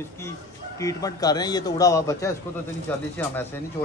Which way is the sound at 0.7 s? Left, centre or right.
Centre.